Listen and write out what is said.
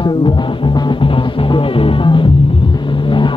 Rock steady.